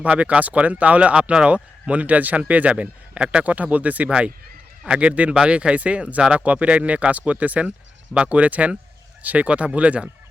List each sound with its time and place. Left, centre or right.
0.0 s speech: right